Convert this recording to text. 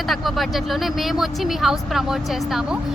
తక్కువ బడ్జెట్లోనే మేము వచ్చి మీ హౌస్ ప్రమోట్ చేస్తాము.